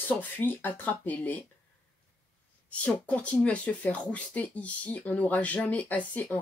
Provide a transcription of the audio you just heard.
S'enfuient, attrapez-les. Si on continue à se faire rouster ici, on n'aura jamais assez en